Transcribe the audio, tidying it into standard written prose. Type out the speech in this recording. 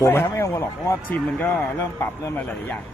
ไม่ครับไม่กังวลหรอกเพราะว่าทีมมันก็เริ่มปรับเริ่มอะไรหลายอย่าง